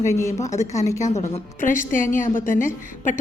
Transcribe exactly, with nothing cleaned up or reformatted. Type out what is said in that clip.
കഴിഞ്ഞ് കഴിയുമ്പോൾ അത് കനയ്ക്കാൻ തുടങ്ങും. ഫ്രഷ് തേങ്ങയാകുമ്പോൾ തന്നെ പെട്ടെന്ന്.